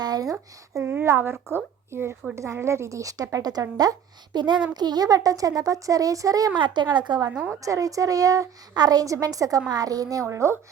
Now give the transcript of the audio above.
എല്ലാവർക്കും ഈ ഒരു ഫുഡ് നല്ല രീതിയിൽ ഇഷ്ടപ്പെട്ടിട്ടുണ്ട്. പിന്നെ നമുക്ക് ഈ വട്ടം ചെന്നപ്പോൾ ചെറിയ ചെറിയ മാറ്റങ്ങളൊക്കെ വന്നു. ചെറിയ ചെറിയ അറേഞ്ച്മെൻറ്റ്സൊക്കെ മാറിയെന്നേ ഉള്ളൂ.